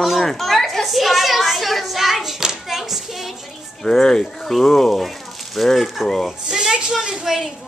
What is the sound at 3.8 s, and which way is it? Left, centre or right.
Speech, centre.